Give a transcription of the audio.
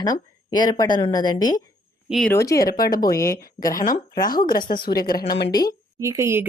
ఏర్పడనున్నదండి. ఈ రోజు ఏర్పడబోయే గ్రహణం రాహుగ్రస్త సూర్యగ్రహణం అండి. ఇక ఈ